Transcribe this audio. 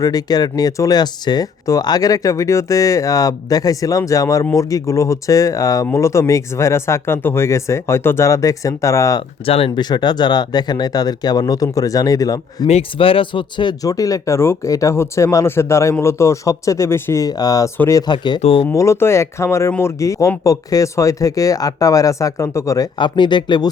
Already carat নিয়ে চলে আসছে। তো আগের একটা ভিডিওতে দেখাইছিলাম যে আমার মুরগিগুলো হচ্ছে মূলত মিক্স ভাইরাসে আক্রান্ত হয়ে গেছে। হয়তো যারা দেখছেন তারা জানেন বিষয়টা, যারা দেখেন নাই তাদেরকে আবার নতুন করে জানিয়ে দিলাম। মিক্স ভাইরাস হচ্ছে জটিল একটা রোগ, এটা হচ্ছে মানুষের দ্বারাই মূলত সবচেয়ে বেশি ছড়িয়ে থাকে। তো মূলত এক খামারের মুরগি কমপক্ষে 6 থেকে 8টা ভাইরাস আক্রান্ত করে। আপনি দেখলে